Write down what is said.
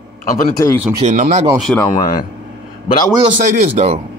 I'm finna tell you some shit, and I'm not gonna shit on Ryan. But I will say this, though.